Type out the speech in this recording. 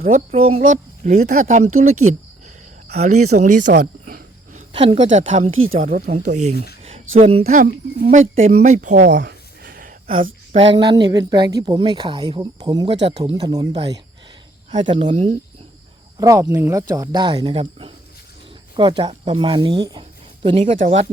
รถโรงรถหรือถ้าทำธุรกิจ รีสอร์ท ท่านก็จะทำที่จอดรถของตัวเอง ส่วนถ้าไม่เต็มไม่พอ แปลงนั้นนี่เป็นแปลงที่ผมไม่ขายผมก็จะถมถนนไป ให้ถนน รอบหนึ่งแล้วจอดได้นะครับ ก็จะประมาณนี้ ตัวนี้ก็จะวัด